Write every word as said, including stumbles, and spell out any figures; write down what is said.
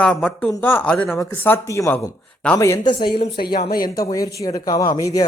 மட்டும்தான் அது நமக்கு சாத்தியமாகும். நாம எந்த செயலும் செய்யாம, எந்த முயற்சியும் எடுக்காம அமைதியா.